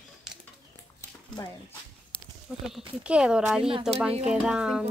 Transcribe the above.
Vaya. Otro poquito. Qué doraditos van quedando.